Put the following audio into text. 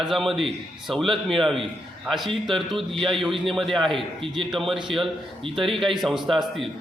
व्याजामध्ये सवलत मिळावी अशी तरतूद या योजनेमध्ये आहे की जे कमर्शियल इतरही काही संस्था असतील.